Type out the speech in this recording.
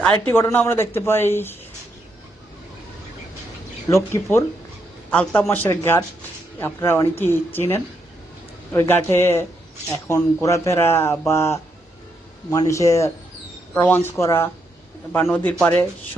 আরেকটি ঘটনা আমরা দেখতে পাই লক্ষ্মীপুর আলতামাসের ঘাট, আপনারা অনেকেই চিনেন। ওই ঘাটে এখন ঘোরাফেরা বা মানুষের রোমান্স করা বা নদীর পাড়ে।